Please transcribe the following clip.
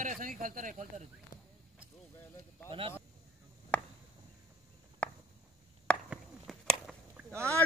संगी खलता रहे।